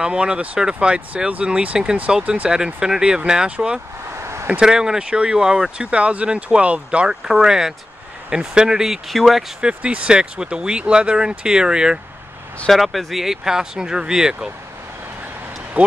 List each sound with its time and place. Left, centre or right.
0.0 s speech: centre
4.2 s a sound: right
4.5 s speech: centre
7.2 s speech: centre
9.8 s speech: right
12.6 s speech: centre